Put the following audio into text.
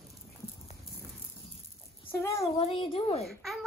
Savannah, what are you doing? I'm